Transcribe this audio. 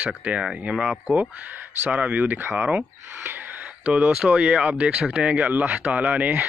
सकते हैं। ये मैं आपको सारा व्यू दिखा रहा हूँ। तो दोस्तों ये आप देख सकते हैं कि अल्लाह ताला ने।